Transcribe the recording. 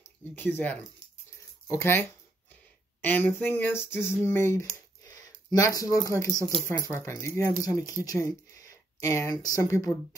You Kizatum. Okay? And the thing is, this is made not to look like a self-defense weapon. You can have this on a keychain, and some people